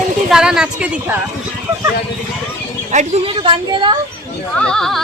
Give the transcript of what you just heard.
গানা নাচকে দিখা। আর তুমি একটু গান গেয়ে দাও।